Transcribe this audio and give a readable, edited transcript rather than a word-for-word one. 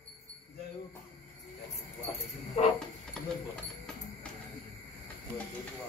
जय हो।